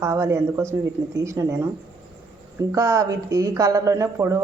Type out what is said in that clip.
కావాలి, అందుకోసం వీటిని తీసిన నేను. ఇంకా ఈ కలర్లోనే పొడవు.